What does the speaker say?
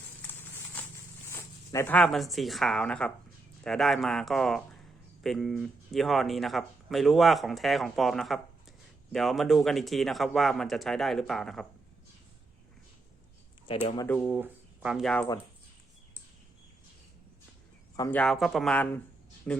ในภาพมันสีขาวนะครับ แต่ได้มาก็เป็นยี่ห้อนี้นะครับ ไม่รู้ว่าของแท้ของปลอมนะครับ เดี๋ยวมาดูกันอีกทีนะครับ ว่ามันจะใช้ได้หรือเปล่านะครับ แต่เดี๋ยวมาดูความยาวก่อน ความยาวก็ประมาณ